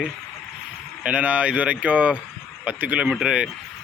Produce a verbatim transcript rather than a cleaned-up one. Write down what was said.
ஏன்னா நான் இது வரைக்கும் பத்து கிலோமீட்ரு.